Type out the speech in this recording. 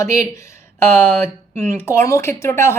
তোমাদের কর্মক্ষেত্রটা।